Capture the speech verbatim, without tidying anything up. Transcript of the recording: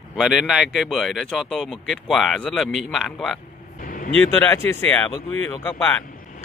Và đến nay cây bưởi đã cho tôi một kết quả rất là mỹ mãn các bạn. Như tôi đã chia sẻ với quý vị và các bạn,